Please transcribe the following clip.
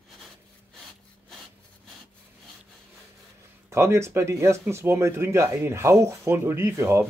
Kann jetzt bei den ersten zwei Mal Trinken einen Hauch von Olive haben.